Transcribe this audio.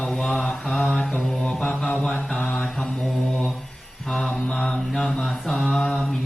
Svākkhāto bhagavatā dhammo, dhammaṃ namassāmi.